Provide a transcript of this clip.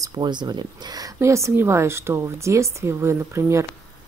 Использовали. Но я сомневаюсь, что в детстве вы, например,